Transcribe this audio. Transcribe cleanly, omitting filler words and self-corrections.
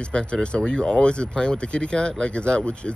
Spectator. So were you always just playing with the kitty cat? Like, is that what?